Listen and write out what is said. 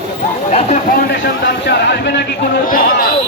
অক্ষর ফাউন্ডেশন দামসার আসবে নাকি কোনো উপহার?